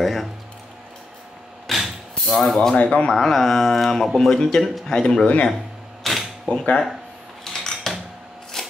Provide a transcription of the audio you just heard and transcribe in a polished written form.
Ha. Rồi bộ này có mã là 130.9, 250 ngàn, 4 cái.